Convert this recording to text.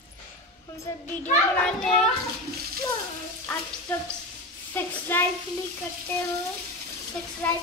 हम सब वीडियो बनाते हैं, आप सब सब्सक्राइब नहीं करते हो, सब्सक्राइब।